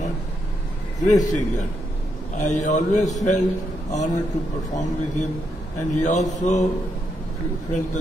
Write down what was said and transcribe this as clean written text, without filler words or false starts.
Great singer. I always felt honored to perform with him, and he also felt the